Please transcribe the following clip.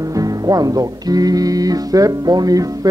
Cuando quise poner.